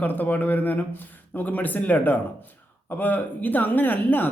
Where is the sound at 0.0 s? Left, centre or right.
Left.